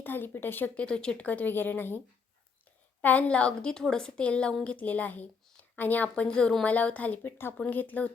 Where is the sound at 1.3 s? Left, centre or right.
Left.